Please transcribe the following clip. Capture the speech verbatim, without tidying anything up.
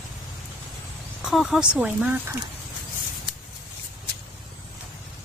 ข้อเขาสวยมากค่ะ